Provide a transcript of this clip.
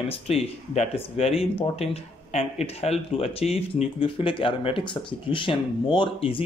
Chemistry that is very important, and it helps to achieve nucleophilic aromatic substitution more easily.